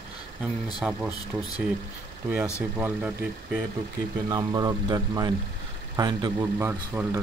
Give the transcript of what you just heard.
Supposed to see it. To achieve all that, it pay to keep a number of that mind. Find a good verse.